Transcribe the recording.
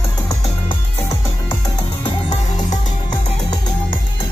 (no speech)